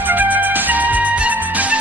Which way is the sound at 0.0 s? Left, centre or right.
Right.